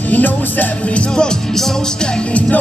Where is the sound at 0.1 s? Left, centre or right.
Left.